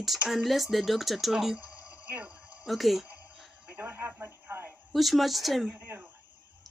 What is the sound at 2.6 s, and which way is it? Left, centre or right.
Speech, centre.